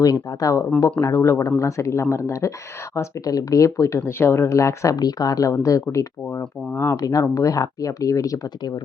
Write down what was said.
எங்கள் தாத்தா ரொம்ப நடுவில் உடம்புலாம் சரியில்லாமல் இருந்தார். ஹாஸ்பிட்டல் இப்படியே போயிட்டு இருந்துச்சு. அவர் ரிலாக்ஸாக அப்படியே காரில் வந்து கூட்டிகிட்டு போனோம் அப்படின்னா ரொம்பவே ஹாப்பியாக அப்படியே வேடிக்கை பார்த்துட்டே வருவார்.